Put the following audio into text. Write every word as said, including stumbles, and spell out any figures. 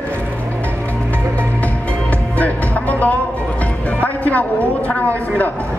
네, 한 번 더 파이팅하고 촬영하겠습니다.